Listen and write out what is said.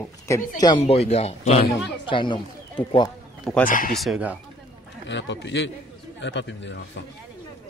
Tu es un boy, gars. Tu es un homme. Tu es un homme. Pourquoi? Pourquoi sa petite soeur, gars? Elle n'a pas payé. Elle n'a pas payé l'enfant.